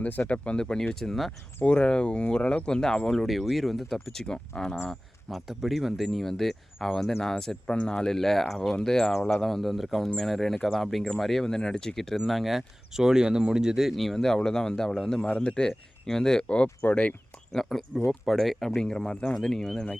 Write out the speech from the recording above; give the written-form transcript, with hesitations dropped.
வந்து செட்டப் வந்து பண்ணி வச்சுருந்தா ஓரளவுக்கு வந்து அவளுடைய உயிர் வந்து தப்பிச்சுக்கும். ஆனால் மற்றபடி வந்து நீ வந்து அவள் வந்து நான் செட் பண்ண ஆள் இல்லை, அவள் வந்து அவளாக தான் வந்து வந்திருக்கா, உண்மையான ரேணுகா தான் அப்படிங்கிற மாதிரியே வந்து நடிச்சிக்கிட்டு இருந்தாங்க. சோழி வந்து முடிஞ்சது. நீ வந்து அவ்வளோதான் வந்து அவளை வந்து மறந்துட்டு நீ வந்து ஓ படை ஓ படை அப்படிங்கிற மாதிரி தான் வந்து நீ வந்து.